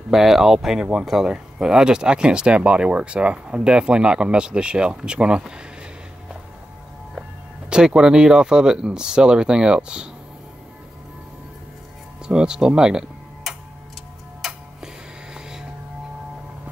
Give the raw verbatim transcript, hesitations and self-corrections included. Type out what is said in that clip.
Bad, all painted one color. But I just, I can't stand body work, so I'm definitely not gonna mess with this shell. I'm just gonna take what I need off of it and sell everything else. So that's a little magnet.